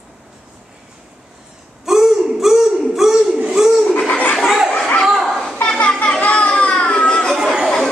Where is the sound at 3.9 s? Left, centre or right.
Left.